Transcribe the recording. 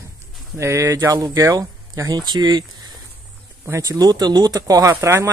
De aluguel. E a gente luta, luta, corre atrás, mas.